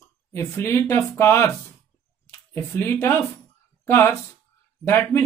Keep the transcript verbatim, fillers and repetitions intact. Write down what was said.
A fleet of cars, a fleet of cars, that means.